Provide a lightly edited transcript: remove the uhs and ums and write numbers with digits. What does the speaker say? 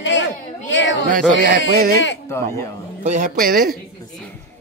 No, todavía se puede. Todavía se puede.